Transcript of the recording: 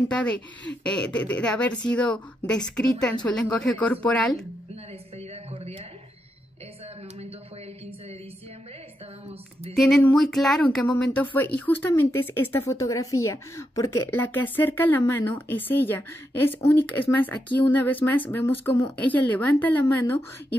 De haber sido descrita en su lenguaje corporal. Una despedida cordial. Ese momento fue el 15 de diciembre, estábamos Tienen muy claro en qué momento fue y justamente es esta fotografía, porque la que acerca la mano es ella, es única. Es más, aquí una vez más vemos cómo ella levanta la mano y